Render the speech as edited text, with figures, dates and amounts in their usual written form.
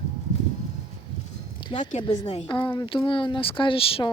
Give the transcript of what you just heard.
Як я без неї? Думаю, вона скаже, що.